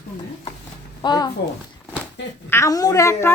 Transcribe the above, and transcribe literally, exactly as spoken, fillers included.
ও আম্মুর একটা।